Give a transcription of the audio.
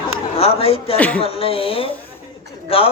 हा बाई, त्यानं म्हणणं आहे गाव.